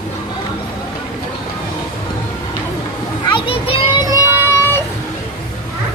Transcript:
I can do this!